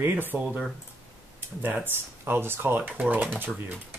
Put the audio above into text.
Create a folder that's, I'll just call it Coral Interview.